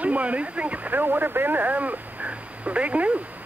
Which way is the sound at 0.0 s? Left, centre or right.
Right.